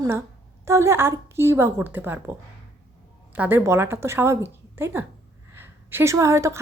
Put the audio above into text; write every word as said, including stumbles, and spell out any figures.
না, তাহলে আর কী বা করতে পারবো? তাদের বলাটা তো স্বাভাবিক, তাই না? সেই সময় হয়তো।